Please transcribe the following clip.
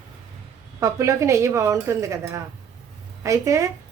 పప్పులోకి నెయ్యి బాగుంటుంది కదా. అయితే.